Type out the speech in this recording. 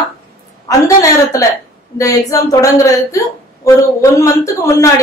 அந்த நேரத்துல இந்த எக்ஸாம் தொடங்குறதுக்கு ஒரு 1 மந்த்துக்கு முன்னாடி.